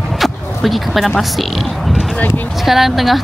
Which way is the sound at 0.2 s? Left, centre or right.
Centre.